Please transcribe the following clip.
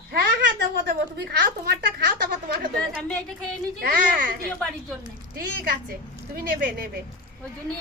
হ্যাঁ হ্যাঁ, দেবো দেবো, তুমি খাও, তোমারটা খাও, তারপর তোমাকে দেবো। আমি এটা খেয়ে নিচ্ছি, তুমি হ্যাঁ। একটু দিও বাড়ির জন্য। ঠিক আছে, তুমি নেবে নেবে। ওই জন্যই।